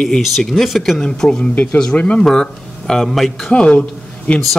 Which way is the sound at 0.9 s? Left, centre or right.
Centre.